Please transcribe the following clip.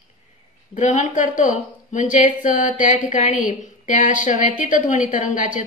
ग्रहण करतो. म्हणजेच त्या ठिकाणी त्या श्रव्यातीत ध्वनी तरंगाचे.